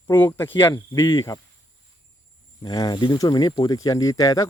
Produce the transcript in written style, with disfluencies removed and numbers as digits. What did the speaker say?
ปลูกตะเคียนดีครับ ดินชุ่มๆอย่างนี้ปลูกตะเคียนดีแต่ถ้า